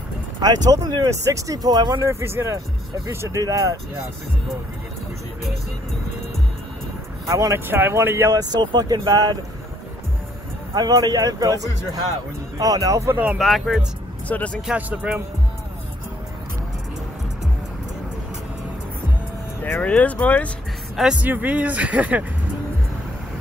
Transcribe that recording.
I told him to do a 60 pull. I wonder if he should do that. Yeah, 60 pull would be good. I wanna yell it so fucking bad. I wanna. Don't lose your hat when you do. Oh no, I'll put it on backwards so it doesn't catch the brim. There it is, boys. SUVs.